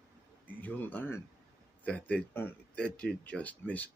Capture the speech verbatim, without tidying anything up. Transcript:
You'll learn that they only that you just